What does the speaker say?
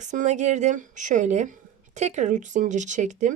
Kısmına girdim. Şöyle tekrar 3 zincir çektim.